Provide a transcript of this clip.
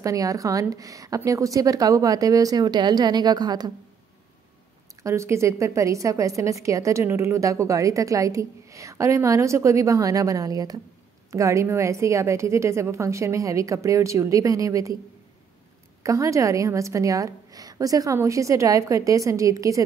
असफंदियार खान अपने गुस्से पर काबू पाते हुए उसे होटल जाने का कहा था और उसकी ज़िद पर परीसा को SMS किया था जो नूरुल हुदा को गाड़ी तक लाई थी और मेहमानों से कोई भी बहाना बना लिया था। गाड़ी में वो ऐसे ही आ बैठी थी जैसे वो फंक्शन में हैवी कपड़े और ज्वेलरी पहने हुए थी। कहाँ जा रहे हैं हम असफंदियार? उसे खामोशी से ड्राइव करते संजीदगी से।